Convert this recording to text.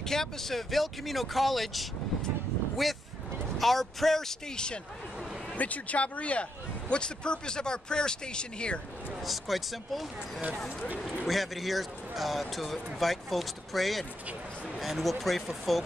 Campus of El Camino College with our prayer station. Richard Chavarria, what's the purpose of our prayer station here? It's quite simple. We have it here to invite folks to pray, and we'll pray for folks.